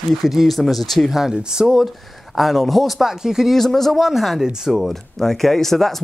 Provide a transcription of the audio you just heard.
you could use them as a two-handed sword, and on horseback you could use them as a one-handed sword. Okay, so that's